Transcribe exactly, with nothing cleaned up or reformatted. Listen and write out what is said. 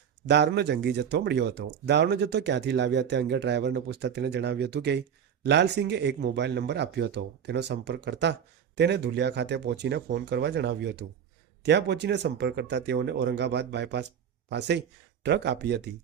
દારૂનો જંગી જથ્થો મળ્યો હતો. દારૂનો જથ્થો ક્યાંથી લાવ્યા તે અંગે ડ્રાઈવરને પૂછતા તેણે જણાવ્યું હતું કે લાલસિંઘે એક મોબાઈલ નંબર આપ્યો હતો, તેનો સંપર્ક કરતા તેને ધુલિયા ખાતે પહોંચીને ફોન કરવા જણાવ્યું હતું. ત્યાં પહોંચીને સંપર્ક કરતા તેઓને ઔરંગાબાદ બાયપાસ પાસે ટ્રક આપી હતી.